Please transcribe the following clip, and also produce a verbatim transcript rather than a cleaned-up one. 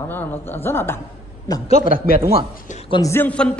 Nó, nó rất là đẳng đẳng cấp và đặc biệt đúng không ạ? Còn riêng phân.